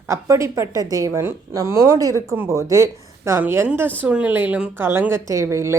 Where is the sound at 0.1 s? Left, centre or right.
Right.